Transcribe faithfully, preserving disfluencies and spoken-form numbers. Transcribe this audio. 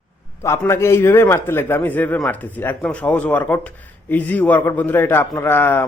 তো আপনাকে এইভাবে মারতে লাগবে, আমি যেভাবে মারতেছি। একদম সহজ workout, easy workout বন্ধুরা। এটা আপনারা।